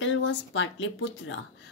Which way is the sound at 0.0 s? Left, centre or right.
Left.